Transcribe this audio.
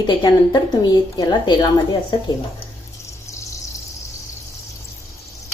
त्याच्यानंतर तुम्ही याला तेलामध्ये असं ठेवा.